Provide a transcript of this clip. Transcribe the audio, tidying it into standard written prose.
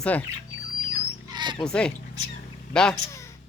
അപ്പൂസേ, അപ്പൂസേ, ഡാ.